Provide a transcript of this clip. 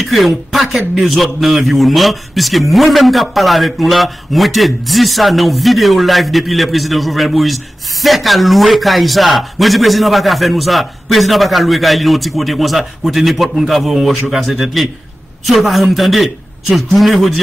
Kreye yon pakèt dezòd nan anviwònman, piske mwen menm k ap pale avèk nou la, mwen te di sa nan yon videyo live depi lè prezidan Jovenel Moïse fèk al lwe kay sa. Mwen di prezidan pa ka fè nou sa. Prezidan pa ka lwe kay li nan yon ti kote konsa, kote nenpòt moun ka voye yon wòch yo kase tèt li. So l pa janm tande. So jounen jodi.